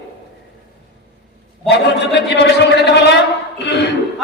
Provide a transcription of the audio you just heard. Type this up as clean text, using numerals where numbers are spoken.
বদর যুদ্ধ কিভাবে সংগঠিত হলো?